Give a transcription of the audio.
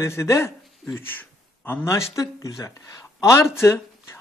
Karesi de 3. Anlaştık. Güzel. Artı.